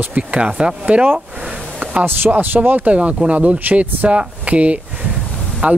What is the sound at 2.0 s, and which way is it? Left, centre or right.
Speech, right.